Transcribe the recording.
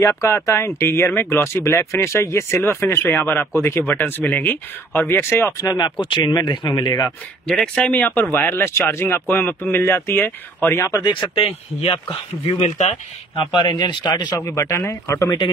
ये आपका आता है इंटीरियर में glossy black finish है, ये सिल्वर फिनिश में यहाँ पर आपको देखिए बटन्स मिलेंगी और VXI optional में आपको चेंजमेंट देखने को मिलेगा। ZXI में यहाँ पर वायरलेस चार्जिंग आपको यहाँ पर मिल जाती है और यहाँ पर देख सकते हैं ये आपका व्यू मिलता है। यहाँ पर engine start stop की बटन है, ऑटोमेटिक।